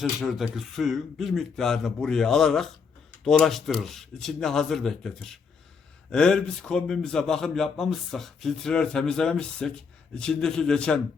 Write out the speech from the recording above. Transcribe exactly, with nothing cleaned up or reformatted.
Kondansatördeki suyun bir miktarını buraya alarak dolaştırır. İçinde hazır bekletir. Eğer biz kombimize bakım yapmamışsak, filtreleri temizlememişsek, içindeki geçen